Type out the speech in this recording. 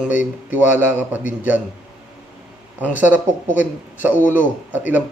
May tiwala ka pa din dyan. Ang sarap pukpukin sa ulo at ilang.